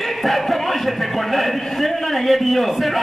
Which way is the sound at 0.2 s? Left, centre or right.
Centre.